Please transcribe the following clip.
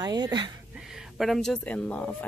It, but I'm just in love.